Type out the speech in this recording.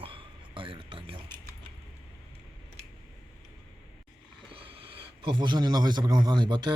AirTagiem. Po włożeniu nowej zaprogramowanej baterii.